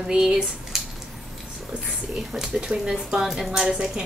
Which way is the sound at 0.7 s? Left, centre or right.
Centre.